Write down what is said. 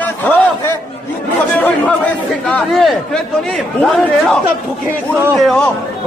인터뷰를 요청했습니다. 그랬더니 모른대요. 나를 직접 독행했어. 모른대요.